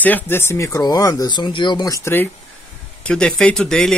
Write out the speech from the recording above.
Desse micro-ondas, onde eu mostrei que o defeito dele